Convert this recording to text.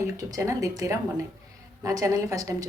YouTube channel Deepthiram 19. నా ఛానల్ని first time.